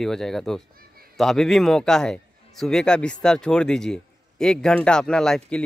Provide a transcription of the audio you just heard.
हो जाएगा दोस्त। तो अभी भी मौका है, सुबह का बिस्तर छोड़ दीजिए, 1 घंटा अपना लाइफ के लिए।